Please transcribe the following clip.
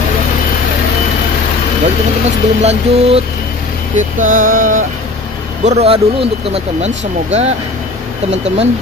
Baik teman-teman, sebelum lanjut kita berdoa dulu untuk teman-teman, semoga teman-teman